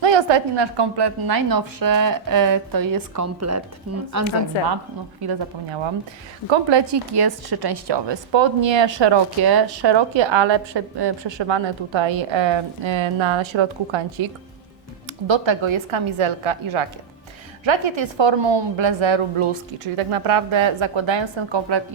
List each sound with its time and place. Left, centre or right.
0.0 s a woman's voice: right
3.9 s speech: right
4.5 s a woman's voice: left
5.2 s a woman's voice: right
15.3 s a woman's voice: right